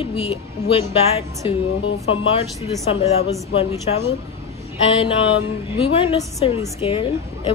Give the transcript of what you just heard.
We went back to from March to December. That was when we traveled. And we weren't necessarily scared.